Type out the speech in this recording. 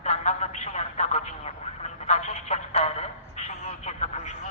Planowy przyjazd o godzinie 8:24, przyjedzie z opóźnieniem.